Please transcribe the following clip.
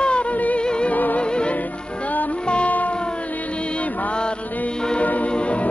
Marleen, de Marlili Marleen.